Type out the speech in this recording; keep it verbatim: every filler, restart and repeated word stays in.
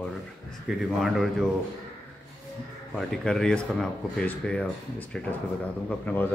और इसकी डिमांड और जो पार्टी कर रही है उसका मैं आपको पेज पे या स्टेटस पे बता दूंगा। अपना बहुत।